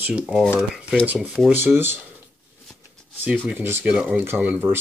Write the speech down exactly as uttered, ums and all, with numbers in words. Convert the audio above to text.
To our Phantom Forces. See if we can just get an uncommon versus.